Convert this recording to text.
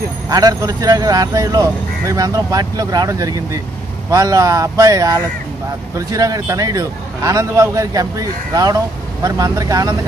ఆడారి తులసిరావు గారి ఆధ్వర్యంలో మరి మేమందరం పార్టీలోకి రావడం జరిగింది. వాళ్ళ అబ్బాయి వాళ్ళ తులసిరావు గారి తనయుడు ఆనందబాబు గారికి ఎంపీ రావడం మరి మా అందరికీ ఆనందకరం.